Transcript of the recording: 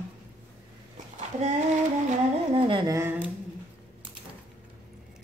Da-da-da-da-da-da.